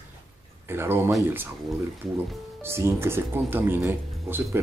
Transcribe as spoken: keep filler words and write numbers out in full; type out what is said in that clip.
el aroma y el sabor del puro sin que se contamine o se